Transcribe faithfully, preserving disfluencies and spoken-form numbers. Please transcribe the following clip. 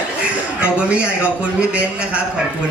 ขอบคุณพี่ใหญ่ขอบคุณพี่เบนซ์นะครับ ขอบคุณ